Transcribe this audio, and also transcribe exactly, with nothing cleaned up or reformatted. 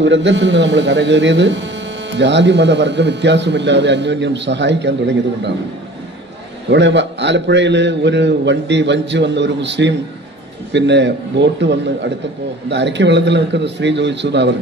ദുരന്തത്തിൽ നിന്ന് നമ്മൾ കരകയറിയത് ജാതി മത വർഗ വ്യത്യാസമില്ലാതെ അന്യോന്യം സഹായിക്കാൻ തുടങ്ങിയത് കൊണ്ടാണ്. ഇവിടെ ആലപ്പുഴയിൽ ഒരു വണ്ടി വഞ്ചി വന്ന് ഒരു മുസ്ലിം പിന്നെ ബോട്ട് വന്ന് അടുത്തപ്പോ എന്താ അരയ്ക്ക് വെള്ളത്തിൽ നിൽക്കുന്ന സ്ത്രീ ചോദിച്ചു എന്നാ പറഞ്ഞു.